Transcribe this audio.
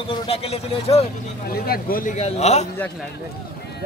গরুটা কেলে চলেছো? গলি গেল।